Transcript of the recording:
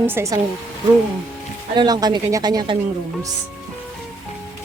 Sa isang room. Ano lang kami, kanya-kanya kaming rooms.